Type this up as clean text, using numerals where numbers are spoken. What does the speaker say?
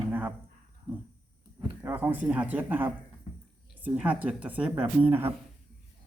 นะครับ นี่ แต่ว่าของ 457 นะครับ 457 จะ save แบบนี้นะครับ